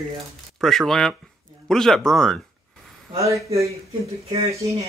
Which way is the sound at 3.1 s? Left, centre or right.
Right.